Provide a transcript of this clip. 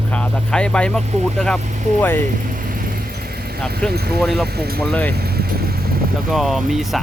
ข่าตะไคร้ใบมะกรูดนะครับกล้วย เครื่องครัวนี่เราปลูกหมดเลย แล้วก็มีสระ